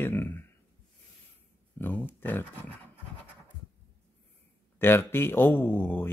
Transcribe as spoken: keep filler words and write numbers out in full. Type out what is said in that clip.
No, thirteen. thirty. Oh,